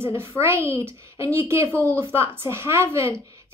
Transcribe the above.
and afraid, and you give all of that to heaven.